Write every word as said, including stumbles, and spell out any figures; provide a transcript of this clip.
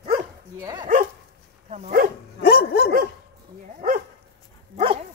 Yes. Come on. Come on. Yes. Yes.